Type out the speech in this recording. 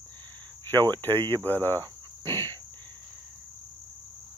show it to you, but.